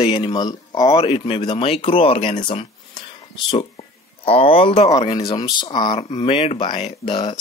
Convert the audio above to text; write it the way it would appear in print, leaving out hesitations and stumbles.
Animal or it may be the microorganism. So all the organisms are made by the